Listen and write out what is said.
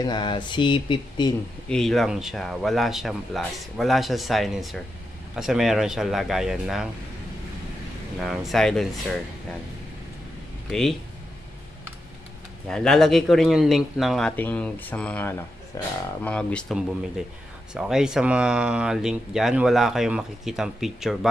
C15A lang siya. Wala siyang plus. Wala siyang silencer. Kasi meron siyang lagayan ng silencer. Yan. Okay. Yan. Lalagay ko rin yung link ng ating sa mga ano, sa mga gustong bumili. So okay, sa mga link diyan, wala kayong makikitang picture.